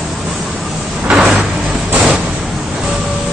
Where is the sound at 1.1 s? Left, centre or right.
Centre.